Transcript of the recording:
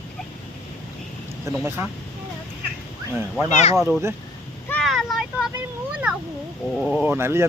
สนุกไหมคะ เออว่ายน้ำพ่อดูสิ ถ้าลอยตัวเป็นงูน่ะโอ้โห โอ้ไหนเรียน